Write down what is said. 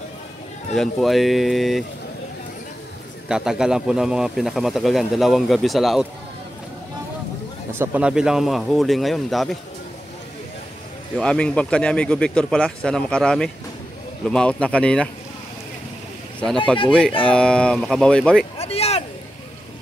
Ayan po ay tatagalan po ng mga pinakamatagal yan, 2 gabi sa laot. Nasa panabi lang ang mga huli ngayon, dami. Yung aming bangka ni Amigo Victor pala, sana makarami. Lumaot na kanina. Sana pag uwi, makabawi-bawi.